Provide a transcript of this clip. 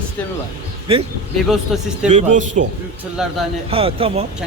Sistemi var. Ne? Webasto sistemi var. Webasto. Büyük tırlarda hani Ha tamam.